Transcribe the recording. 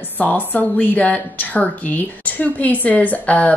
Sausalito turkey, 2 pieces of